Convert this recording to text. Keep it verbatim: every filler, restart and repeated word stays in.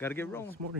Gotta get rolling. This morning.